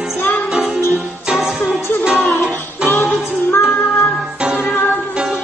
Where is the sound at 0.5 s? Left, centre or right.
Centre.